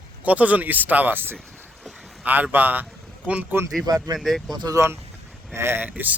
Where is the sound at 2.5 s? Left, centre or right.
Right.